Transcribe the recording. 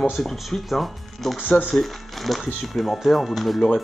Commencer tout de suite, hein. Donc ça c'est batterie supplémentaire, vous ne l'aurez